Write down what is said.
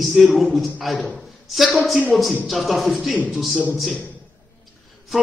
Same room with idol. 2 Timothy chapter 15 to 17. From